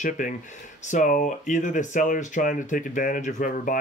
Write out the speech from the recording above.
Shipping. So either the seller's trying to take advantage of whoever buys.